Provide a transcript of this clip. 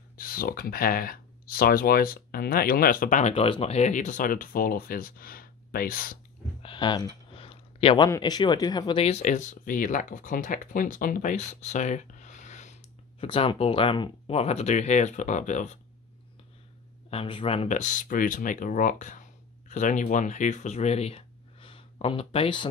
Just to sort of compare size-wise. And that, you'll notice the banner guy's not here. He decided to fall off his base. Yeah, one issue I do have with these is the lack of contact points on the base. So, for example, what I've had to do here is put like a bit of just random bit of sprue to make a rock, because only one hoof was really on the base.